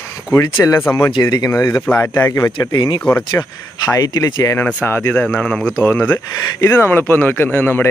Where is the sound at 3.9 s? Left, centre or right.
Left.